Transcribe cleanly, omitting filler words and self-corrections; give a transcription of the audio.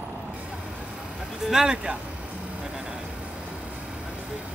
Snelleke.